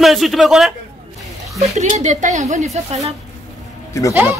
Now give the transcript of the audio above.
M'insultes, tu me connais? Faut trier des détails avant de faire palabre. Tu me connais.